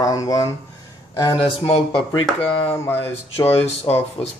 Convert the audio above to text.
Round one. And a smoked paprika, my choice of.